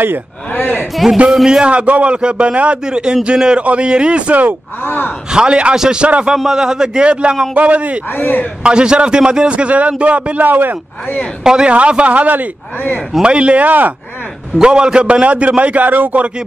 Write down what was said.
Guddoomiyaha gobolka Banaadir, Injineer Odayariisow, hali casho sharafa madaxda geedlangan gobadi casho sharaftii madiiniska seedan doa bilaawen. Odi haafa hadali mayleya gobolka Banaadir mayka arigu korkii.